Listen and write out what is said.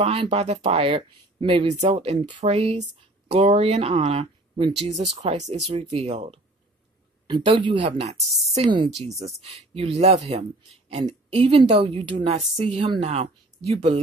Refined by the fire may result in praise, glory, and honor when Jesus Christ is revealed. And though you have not seen Jesus, you love him. And even though you do not see him now, you believe.